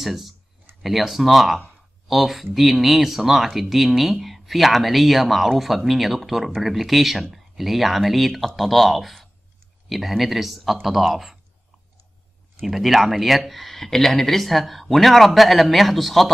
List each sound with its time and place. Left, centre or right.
0.0 s speech: centre
12.6 s speech: centre